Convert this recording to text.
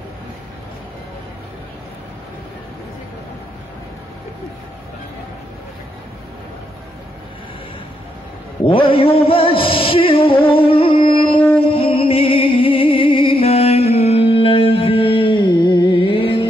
ويبشر المؤمنين الذين.